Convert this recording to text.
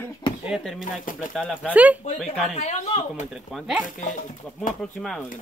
Ella termina de completar la frase. ¿Sí? Oye, Karen, ¿y como entre cuánto crees que, un aproximado?